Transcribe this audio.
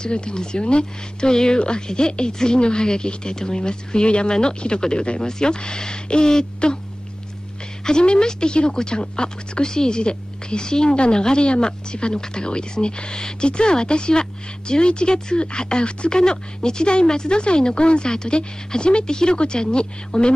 違えたんですよね。というわけで、次のおはがきいきたいと思います。冬山のひろこでございますよ。はじめまして、ひろこちゃん。あ、美しい字で、化身が流山、千葉の方が多いですね。実は私は11月2日の日大松戸祭のコンサートで初めてひろこちゃんにお目